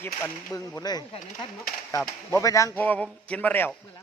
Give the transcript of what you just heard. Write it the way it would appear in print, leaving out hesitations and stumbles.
คลิปอันบึงผมเลย ใส่มันทันเนาะ ครับบ่เป็นหยังเพราะว่าผมกินมาแล้ว